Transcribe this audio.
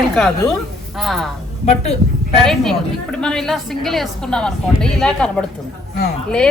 కాదు, but variety ఉంది. ఇప్పుడు మనం ఇలా సింగిల్ వేసుకున్నాం అనుకోండి, ఇలా కనబడుతుంది. లేదు.